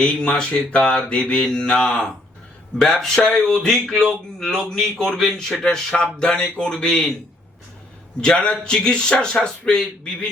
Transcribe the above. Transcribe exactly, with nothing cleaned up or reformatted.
এই মাসে তা দেবেন না। ব্যবসায় অধিক লোক লগ্নি করবেন, সেটা সাবধানে করবেন। যারা চিকিৎসা শাস্ত্রের বিভিন্ন।